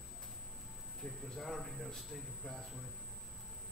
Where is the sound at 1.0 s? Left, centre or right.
Centre.